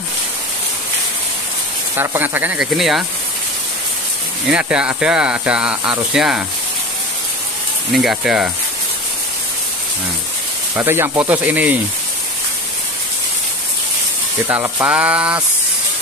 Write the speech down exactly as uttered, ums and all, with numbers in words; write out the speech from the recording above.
Cara pengecekannya kayak gini ya. Ini ada ada ada arusnya. Ini enggak ada. Nah, berarti yang putus ini kita lepas.